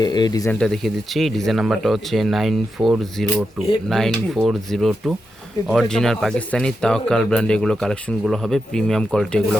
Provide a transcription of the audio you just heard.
এই ডিজাইনটা দেখিয়ে দিচ্ছি। ডিজাইন নাম্বারটা হচ্ছে 9402, 9402, অরিজিনাল পাকিস্তানি তাওয়াক্কাল ব্র্যান্ড। এগুলো কালেকশনগুলো হবে প্রিমিয়াম কোয়ালিটি এগুলো।